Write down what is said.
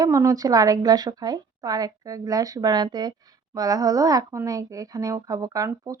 মনে হচ্ছিলো আরেক গ্লাসও খাই, তো আরেকটা গ্লাস বানাতে বলা হলো। এখন এখানেও খাবো, কারণ।